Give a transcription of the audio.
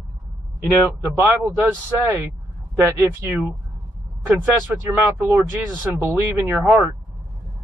You know, the Bible does say that if you confess with your mouth the Lord Jesus and believe in your heart